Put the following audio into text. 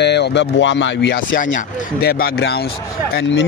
Ɔbɛboa ma wiase anya their backgrounds and.